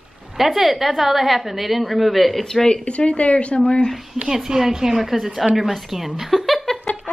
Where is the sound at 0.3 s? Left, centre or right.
Centre.